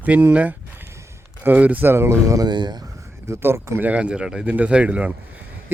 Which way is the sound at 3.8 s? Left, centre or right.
Right.